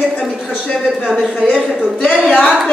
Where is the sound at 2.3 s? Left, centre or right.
Left.